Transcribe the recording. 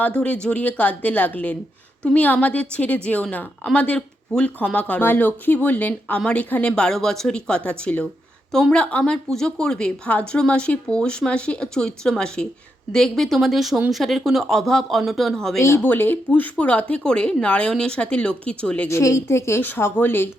ধরে জড়িয়ে কাঁদতে লাগলেন, তুমি আমাদের ছেড়ে যেও না, আমাদের ভুল ক্ষমা করো। মা লক্ষ্মী বললেন, আমার এখানে 12 বছরই কথা ছিল, তোমরা আমার পুজো করবে ভাদ্র মাসে, পৌষ মাসে, চৈত্র মাসে, দেখবে তোমাদের সংসারের কোনো অভাব অনটন হবে। এই বলে পুষ্প রথে করে নারায়ণের সাথে লক্ষ্মী চলে গেলেন। সেই থেকে সকলেই।